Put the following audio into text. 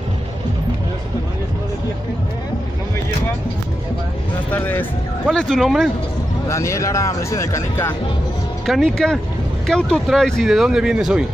Buenas tardes. ¿Cuál es tu nombre? Daniel Lara, me dicen el Canica. Canica, ¿qué auto traes y de dónde vienes hoy?